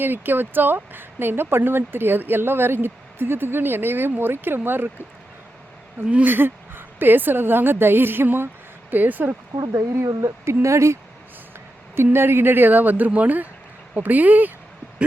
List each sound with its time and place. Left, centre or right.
0.0 s speech: right
6.2 s speech: right
8.9 s speech: right
9.7 s speech: right
12.1 s speech: right